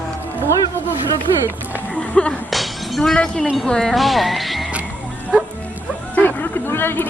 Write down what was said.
뭘 보고 그렇게 놀라시는 거예요? 저희 그렇게 놀랄 일이.